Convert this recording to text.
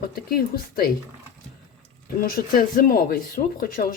Отакий густий. Тому що це зимовий суп, хоча вже.